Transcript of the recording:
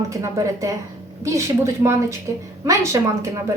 Наберете, більші будуть маночки, менше манки наберете.